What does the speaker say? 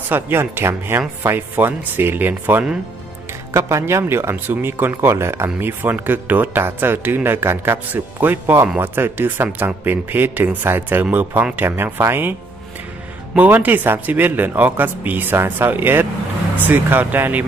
သွတ်ႉယွၼ်ႉထႅမ်ႁႅင်းၾႆးၾူၼ်းသေလဵၼ်ႈၾူၼ်း။ ၵၢပ်ႈပၢၼ်ယၢမ်းလဵဝ် ဢမ်ႇသူႈမီးၵူၼ်းၵေႃႉလႂ် ဢမ်ႇမီးၾူၼ်းၵိုၵ်းတူဝ် တႃႇၸႂ်ႉတိုဝ်းၼႂ်းၵၢၼ်ၵပ်းသိုပ်ႇ ၵူၺ်းပေႃးဢမ်ႇမေႃၸႂ်ႉတိုဝ်းသမ်ႉ ၸၢင်ႈပဵၼ်ၽေးထိုင်သၢႆၸႂ် မိူဝ်ႈၽွင်းထႅမ်ႁႅင်းၾႆး။ မိူဝ်ႈဝၼ်းထီႉ 31 လိူၼ်ဢေႃးၵၢတ်ႉ ပီ 2021 သိုဝ်ႇၶၢဝ်ႇ Daily